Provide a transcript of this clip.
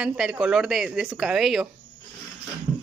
El color de su cabello.